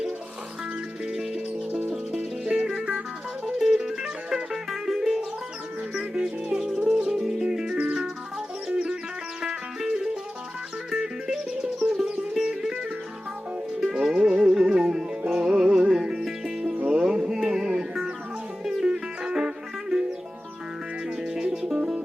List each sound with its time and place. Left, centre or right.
1.1 s music: centre
13.7 s music: centre
21.2 s music: centre